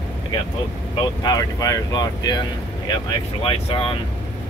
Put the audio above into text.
I got both power dividers locked in. I got my extra lights on.